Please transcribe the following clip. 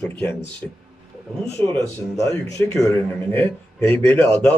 Kendisi. Bunun sonrasında yüksek öğrenimini Heybeliada.